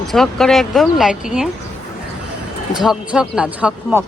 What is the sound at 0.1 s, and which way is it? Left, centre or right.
Speech, centre.